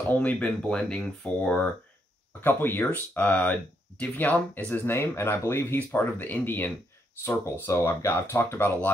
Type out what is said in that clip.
Only been blending for a couple years. Divyam is his name, and I believe he's part of the Indian circle. So I've talked about a lot